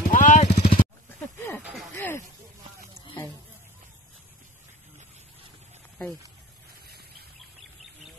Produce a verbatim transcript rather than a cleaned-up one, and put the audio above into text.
Ay. Ay.